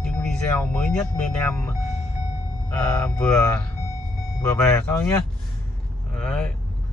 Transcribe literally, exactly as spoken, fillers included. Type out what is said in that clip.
Những video mới nhất bên em à, vừa vừa về các bác nhé. Đấy.